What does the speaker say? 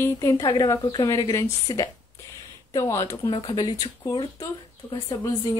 E tentar gravar com a câmera grande se der. Então, ó, eu tô com meu cabelito curto, tô com essa blusinha.